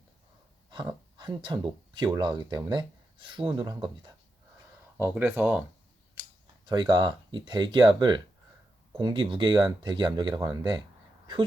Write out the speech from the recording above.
한참 높이 올라가기 때문에 수은으로 한 겁니다. 그래서 저희가 이 대기압을 공기 무게에 의한 대기 압력이라고 하는데.